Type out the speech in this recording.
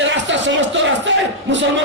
রাস্তা, সমস্ত রাস্তায় মুসলমান।